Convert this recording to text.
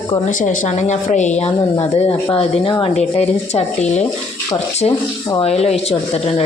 മണിക്കൂറിന് ശേഷമാണ് ഞാൻ ഫ്രൈ ചെയ്യാൻ നിന്നത്. അപ്പോൾ അതിന് വേണ്ടിയിട്ട് ഒരു ചട്ടിയിൽ കുറച്ച് ഓയിൽ ഒഴിച്ച് കൊടുത്തിട്ടുണ്ട്.